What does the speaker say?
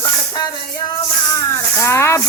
ભડથર મારા.